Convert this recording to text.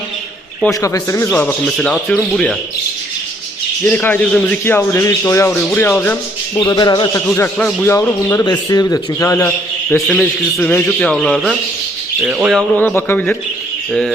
Boş kafeslerimiz var bakın, mesela atıyorum buraya. Yeni kaydırdığımız iki yavruyla birlikte o yavruyu buraya alacağım. Burada beraber takılacaklar. Bu yavru bunları besleyebilir. Çünkü hala besleme içgüdüsü mevcut yavrularda. O yavru ona bakabilir.